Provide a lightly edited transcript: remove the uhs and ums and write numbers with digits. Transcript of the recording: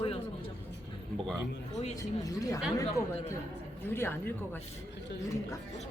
뭐가요? 지금 유리 아닐 것 같아. 유리 아닐 것 같아. 유리인가?